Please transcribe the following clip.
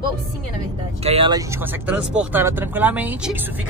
Bolsinha, na verdade. Que aí a gente consegue transportar ela tranquilamente. Isso fica